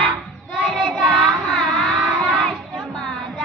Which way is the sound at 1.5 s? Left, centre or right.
Centre.